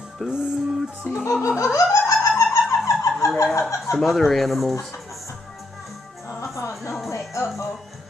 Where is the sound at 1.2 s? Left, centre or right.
Left.